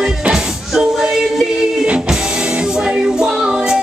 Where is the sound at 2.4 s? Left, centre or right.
Right.